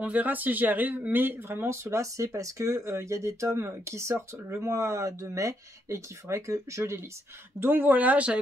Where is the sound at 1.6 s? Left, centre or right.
Right.